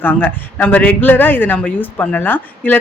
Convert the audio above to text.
நம்ம ரெகுலராக இதை நம்ம யூஸ் பண்ணலாம். இல்லை.